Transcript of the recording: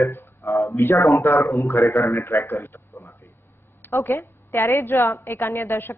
બીજા કાઉન્ટર હું ખરેખર એને ટ્રેક કરી શકતો નથી. ઓકે, ત્યારે જ એક અન્ય દર્શક.